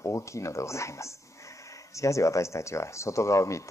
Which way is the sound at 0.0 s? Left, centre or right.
Left.